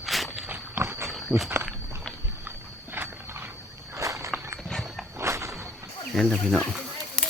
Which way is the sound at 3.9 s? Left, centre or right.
Right.